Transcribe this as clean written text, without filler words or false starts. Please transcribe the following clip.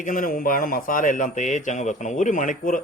മുമ്പാണ് മസാല എല്ലാം തേച്ച് അങ്ങ് വെക്കണം. 1 മണിക്കൂർ.